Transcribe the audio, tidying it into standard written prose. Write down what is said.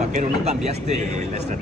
Vaquero, ¿no cambiaste la estrategia?